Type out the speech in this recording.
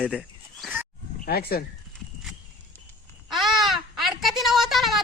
అయితే. యాక్షన్. అడక తిన పోతానవా?